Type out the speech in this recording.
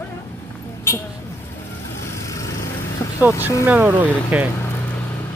숙소 측면으로 이렇게.